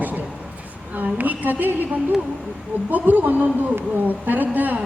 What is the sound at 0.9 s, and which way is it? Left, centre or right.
A woman's voice, right.